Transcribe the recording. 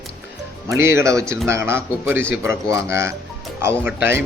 மளிகை கடை வச்சுருந்தாங்கன்னா குப்பரிசி பிறக்குவாங்க. அவங்க டைம்.